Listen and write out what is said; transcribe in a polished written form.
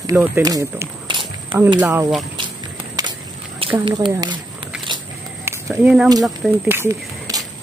Lote nito. Ang lawak. Kano kaya yan? So, ayan ang Block 26.